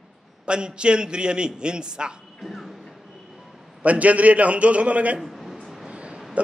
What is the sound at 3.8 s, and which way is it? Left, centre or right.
Speech, right.